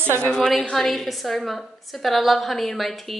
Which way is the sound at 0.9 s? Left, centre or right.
Centre.